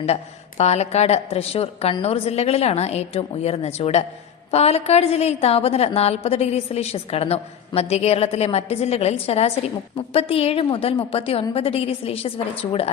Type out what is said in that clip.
പാലക്കാട്, തൃശൂർ, കണ്ണൂർ ജില്ലകളിലാണ് ഏറ്റവും ഉയർന്ന ചൂട്. പാലക്കാട് ജില്ലയിൽ താപനില 40 ഡിഗ്രി സെൽഷ്യസ് കടന്നു. മധ്യകേരളത്തിലെ മറ്റ് ജില്ലകളിൽ ശരാശരി 37 മുതൽ 39 ഡിഗ്രി സെൽഷ്യസ് വരെ ചൂട്.